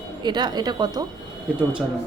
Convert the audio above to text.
এটা কত? এটাও 4 আনা।